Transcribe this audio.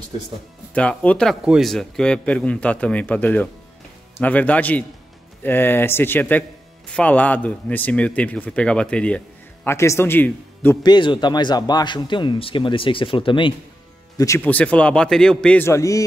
Testar. Tá, outra coisa que eu ia perguntar também, Padre Leo. Na verdade, você tinha até falado nesse meio tempo que eu fui pegar a bateria. A questão do peso tá mais abaixo, não tem um esquema desse aí que você falou também? Do tipo, você falou a bateria, o peso ali,